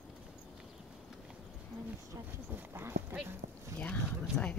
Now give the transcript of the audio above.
And he stretches his back down. Yeah, that's I.